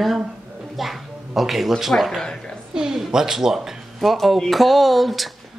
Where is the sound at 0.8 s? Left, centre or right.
Centre.